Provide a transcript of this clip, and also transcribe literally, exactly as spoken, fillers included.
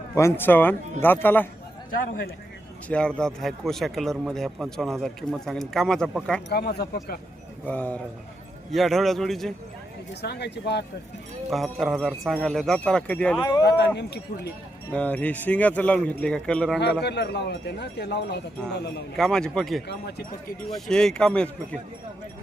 पंचावन्न. दाताला? चार व्हायला. चार दात आहे, कोशा कलर मध्ये आहे. पंचावन्न हजार किंमत सांगेल. कामाचा पक्का? कामाचा पक्का. बरं बरं. या ढवळ्या जोडीचे? त्याचे सांगायचे बहात्तर. बहात्तर हजार सांगायला. दाताला कधी आले? आता नेमकी पुरली. बरं, हे शिंगाचं लावून घेतले का कलर अंगाला? कलर लावला त्यानं, ते लावला होता तोंडाला लावला. कामाचे पक्के? कामाचे पक्के, दिवाचे. हे कामाचे पक्के.